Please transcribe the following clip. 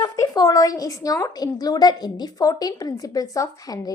Of the following is not included in the 14 principles of Henri.